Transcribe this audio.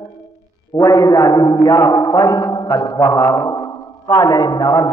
وإذا به يرى الطشت قد ظهر. قال إن ربي.